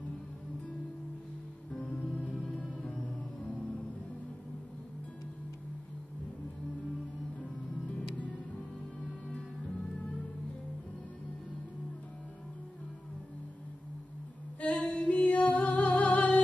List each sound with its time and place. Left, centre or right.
1.8 s music: centre
14.6 s music: left